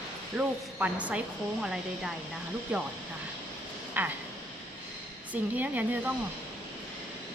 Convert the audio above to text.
ลูกปั่นไซส์โค้งอะไรใด ๆนะคะ ลูกหยอดนะคะ อ่ะ สิ่งที่นักเรียนที่จะต้อง